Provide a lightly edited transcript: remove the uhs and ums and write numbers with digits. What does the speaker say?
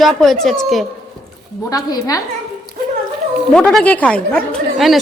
Chop হয়েছে আজকে। বোটা খেয়ে ফেল। মোটাটা কে খায়? বাট।